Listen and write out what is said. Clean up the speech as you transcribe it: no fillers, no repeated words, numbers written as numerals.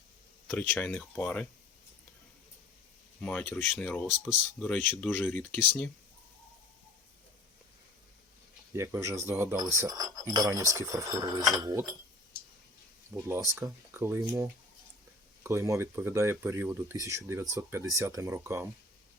Три чайних пари. Мають ручний розпис. До речі, дуже рідкісні. Як ви вже здогадалися, Баранівський фарфоровий завод. Будь ласка, клеймо. Клеймо відповідає періоду 1950 рокам.